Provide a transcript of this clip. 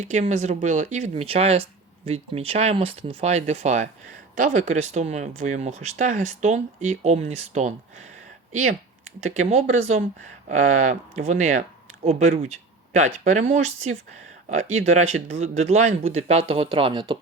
Який ми зробили, і відмічаємо STON.fi DeFi та використовуємо хештеги STON і OmniSton. І таким образом вони оберуть 5 переможців. І, до речі, дедлайн буде 5 травня. Тобто